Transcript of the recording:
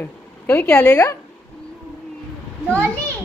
कभी क्या लेगा? लोली।